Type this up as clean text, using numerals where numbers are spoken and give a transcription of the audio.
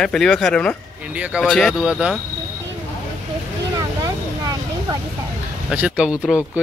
पहली बार खा रहे हो ना? इंडिया कब आज़ाद हुआ था? 15 अगस्त 1947। अच्छा, कबूतरों को।